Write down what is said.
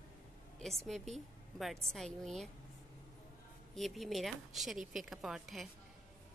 इसमें भी बर्ड्स आई हुई हैं। ये भी मेरा शरीफे का पॉट है।